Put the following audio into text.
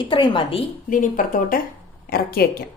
ഇത്രയും മതി. ഇതിനിപ്പുറത്തോട്ട് ഇറക്കി വെക്കാം.